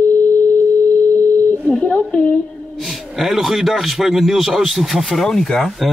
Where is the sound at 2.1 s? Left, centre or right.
Left.